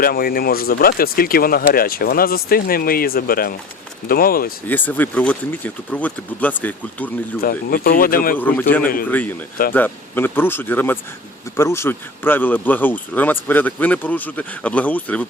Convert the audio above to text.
Прямо її не можу забрати, оскільки вона гаряча. Вона застигне, і ми її заберемо. Домовились? Якщо ви проводите мітинг, то проводьте, будь ласка, як культурні люди, Так, ми які проводимо як громадяни культурні люди. України. Так. Да, вони порушують правила благоустрою. Громадський порядок ви не порушуєте, а благоустрій ви.